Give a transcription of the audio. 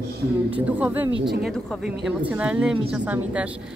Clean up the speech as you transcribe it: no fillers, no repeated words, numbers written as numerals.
Czy duchowymi, czy nieduchowymi, emocjonalnymi czasami też.